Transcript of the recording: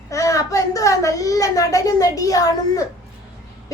അപ്പൊ എന്തുവാ, നല്ല നടനും നടിയാണെന്ന്.